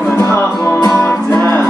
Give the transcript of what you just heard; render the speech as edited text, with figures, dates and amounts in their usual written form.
Up or down.